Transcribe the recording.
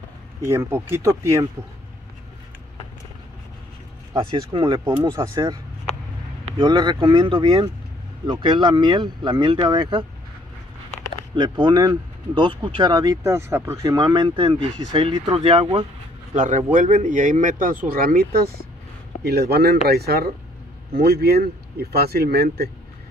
Y en poquito tiempo. Así es como le podemos hacer. Yo les recomiendo bien lo que es la miel de abeja. Le ponen 2 cucharaditas aproximadamente en 16 litros de agua. La revuelven y ahí metan sus ramitas y les van a enraizar muy bien y fácilmente.